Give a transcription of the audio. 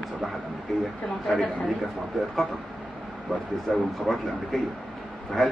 المسلحة الأمريكية في منطقة الخليج. خارج أمريكا في منطقة قطر، بقت إزاي والمخابرات الأمريكية. فهل